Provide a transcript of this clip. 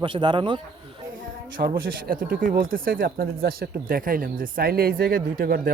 পাশে দাঁড়ানোর। সর্বশেষ এতটুকুই বলতে চাই যে আপনাদের জাস্ট একটু দেখাইলাম যে চাইলে এই জায়গায় দুইটা ঘর দেওয়া।